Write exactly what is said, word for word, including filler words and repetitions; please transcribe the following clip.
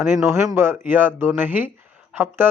आणि नोव्हेंबर या दोनही हप्त्यात.